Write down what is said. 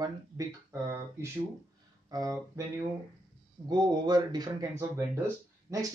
One big issue when you go over different kinds of vendors. Next.